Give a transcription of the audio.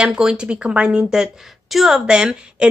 I'm going to be combining the two of them in